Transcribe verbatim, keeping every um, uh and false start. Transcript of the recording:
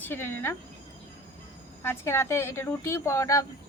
ছিঁড়ে নিলাম। আজকে রাতে এটা রুটি পরোটা।